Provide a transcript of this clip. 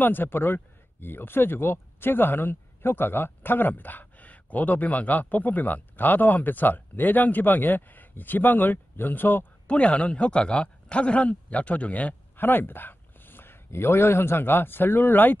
세포를 없애주고 제거하는 효과가 탁월합니다. 고도비만과 복부비만, 과도한 뱃살, 내장지방의 지방을 연소 분해하는 효과가 탁월한 약초 중에 하나입니다. 요요 현상과 셀룰라이트.